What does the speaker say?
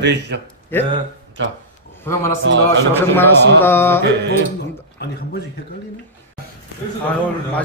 내주시죠. 예. 자, 고생 많았습니다. 고생 많았습니다. 오케이. 아니, 한 번씩 헷갈리네. 아, 오늘.